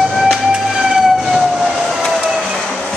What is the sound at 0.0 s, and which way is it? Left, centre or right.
Train, centre.